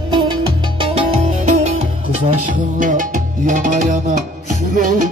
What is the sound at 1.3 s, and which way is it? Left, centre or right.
Music, right.